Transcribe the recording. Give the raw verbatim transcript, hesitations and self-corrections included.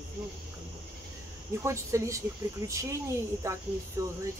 Ну, как бы, не хочется лишних приключений, и так не все, знаете.